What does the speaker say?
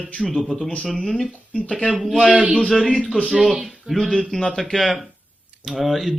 Чудо, тому що, ну, таке буває дуже рідко, що люди на таке ідуть.